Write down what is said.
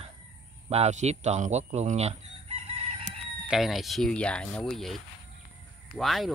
Bao ship toàn quốc luôn nha. Cây này siêu dài nha quý vị. Quái luôn.